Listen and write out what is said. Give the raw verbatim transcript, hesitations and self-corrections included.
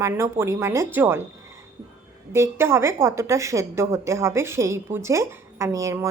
সামান্য পরিমাণে জল। দেখতে হবে কতটা সেদ্ধ হতে হবে, সেই বুঝে আমি এর মধ্যে।